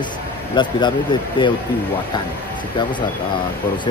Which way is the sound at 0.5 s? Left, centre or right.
Centre.